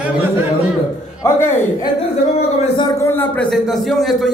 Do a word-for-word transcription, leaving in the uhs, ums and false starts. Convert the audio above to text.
Bonito, bonito. Ok, entonces vamos a comenzar con la presentación. Esto